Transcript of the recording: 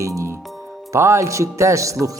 Пальчик теж.